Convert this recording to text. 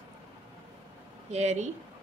ஏறி.